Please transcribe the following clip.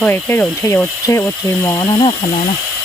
Rồi cái rồi chơi chơi ở chơi mò nó khả năng nó.